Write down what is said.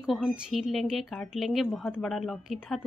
को हम छील लेंगे, काट लेंगे। बहुत बड़ा लौकी था तो।